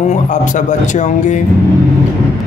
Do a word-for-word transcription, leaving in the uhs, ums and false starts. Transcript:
हूँ आप सब अच्छे होंगे।